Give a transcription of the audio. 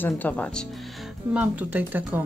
Prezentować. Mam tutaj taką